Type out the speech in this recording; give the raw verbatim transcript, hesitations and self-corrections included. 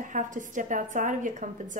Have to step outside of your comfort zone.